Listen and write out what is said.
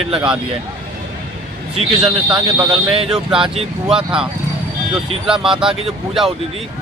लगा दिया है। श्री कृष्ण जन्मस्थान के बगल में जो प्राचीन कुआं था, जो शीतला माता की जो पूजा होती थी,